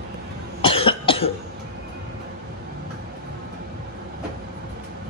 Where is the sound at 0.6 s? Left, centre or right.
Centre.